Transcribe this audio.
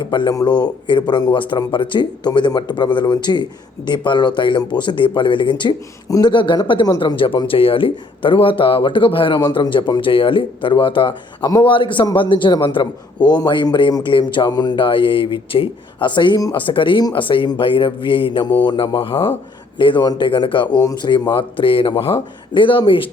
పళ్ళెంలో ఎరుపు రంగు వస్త్రం పరిచి 9 మట్టి ప్రమిదలు ఉంచి దీపాలలో తైలం పోసి దీపాలు వెలిగించి ముందుగా గణపతి మంత్రం జపం చేయాలి. తరువాత వటుక భైరవ మంత్రం జపం చేయాలి. తరువాత అమ్మవారికి సంబంధించిన మంత్రం ఓం ఐం హ్రీం క్లీం చాముండాయై విచ్చై అసైం అసకరీం అసైం భైరవ్యై నమో నమః, లేదు అంటే గనక ఓం శ్రీ మాత్రే నమః, లేదా మీ